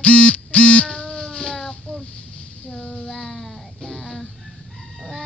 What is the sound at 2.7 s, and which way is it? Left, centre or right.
Child singing, left.